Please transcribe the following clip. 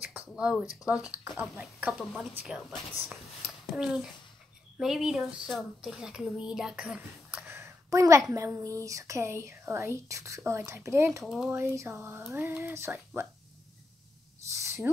It's closed. Closed like a couple of months ago, but I mean, maybe there's some things I can read that could bring back memories. Okay, alright, type it in. Toys R Us. Like what?